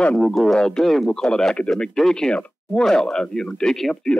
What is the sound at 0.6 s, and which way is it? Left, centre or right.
Speech, centre.